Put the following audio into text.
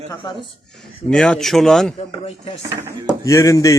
Takarız. Nihat Çolak'ın Ben burayı ters yerindeyiz.